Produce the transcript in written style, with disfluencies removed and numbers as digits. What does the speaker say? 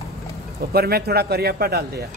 ऊपर में थोड़ा करियप्पा डाल दिया।